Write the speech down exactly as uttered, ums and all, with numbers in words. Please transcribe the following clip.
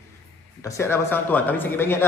Dah siap dah pasang tu, tapi sakit banget dah.